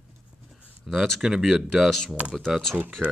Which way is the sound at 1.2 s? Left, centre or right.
Centre.